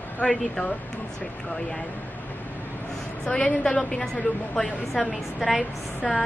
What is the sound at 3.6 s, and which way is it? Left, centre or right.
Speech, centre.